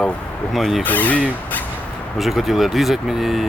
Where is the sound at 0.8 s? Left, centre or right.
Left.